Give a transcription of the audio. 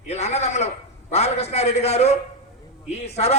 వీళ్ళ అన్నదమ్ములు బాలకృష్ణారెడ్డి గారు ఈ సభ.